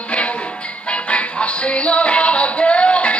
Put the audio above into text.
I seen a lot of girls.